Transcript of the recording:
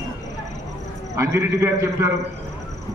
అంజిరెడ్డి గారు చెప్పారు.